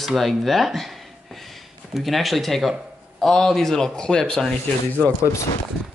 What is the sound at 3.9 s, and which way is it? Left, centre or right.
Speech, centre.